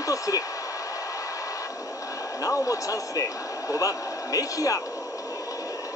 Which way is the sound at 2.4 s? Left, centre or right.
Left.